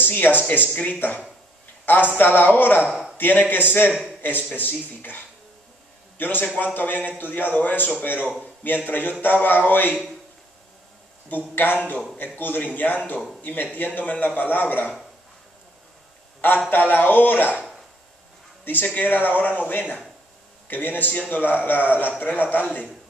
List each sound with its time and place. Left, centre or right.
0.1 s a man's voice: left
2.1 s a man's voice: left
2.9 s a sound: centre
3.2 s a man's voice: left
11.5 s a man's voice: left
16.3 s a sound: left
16.7 s a man's voice: left
18.6 s a man's voice: left